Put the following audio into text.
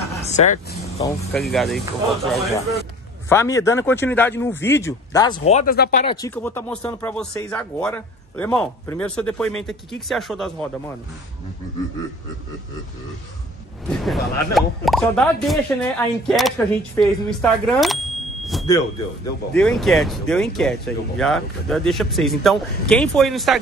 Certo? Então fica ligado aí que eu volto já já. Família, dando continuidade no vídeo das rodas da Parati, que eu vou tá mostrando pra vocês agora. Irmão, primeiro seu depoimento aqui. O que que você achou das rodas, mano? Falar não. Só dá deixa, né? A enquete que a gente fez no Instagram. Deu bom. Deu enquete aí. Já deixa pra vocês. Então, quem foi no Instagram